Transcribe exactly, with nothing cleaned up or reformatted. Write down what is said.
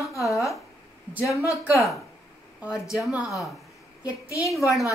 अ, जम क और जम अ, ये तीन वर्ण।